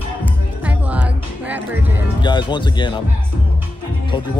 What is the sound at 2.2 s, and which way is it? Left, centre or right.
Speech, centre.